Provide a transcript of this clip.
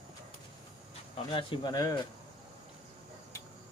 ขออนุญาตชิมกันเด้อ